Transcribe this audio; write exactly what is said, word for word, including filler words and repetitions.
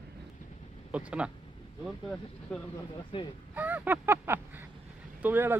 হচ্ছে না। জোর করে চেষ্টা করার দরকার আছে। তবে একটা।